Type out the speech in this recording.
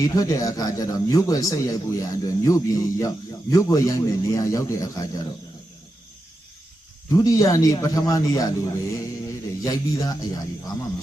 ထွက်တဲ့အခါကျတော့မြို့ွယ်ဆက်ရိုက်ဖို့ရန်အတွက်မြို့ပြင်ရောက်မြို့ွယ်ရိုက်မဲ့နေရာရောက်တဲ့အခါကျတော့ဒုတိယနေ့ပထမနေ့ရလိုပဲတဲ့ရိုက်ပြီးသားအရာတွေဘာမှမ